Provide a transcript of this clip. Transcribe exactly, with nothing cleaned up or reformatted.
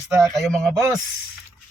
Kayo mga boss?